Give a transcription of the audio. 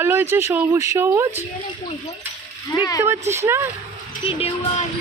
হয়েছে সবুজ সবুজ, দেখতে পাচ্ছিস না? কি ডেউয়া।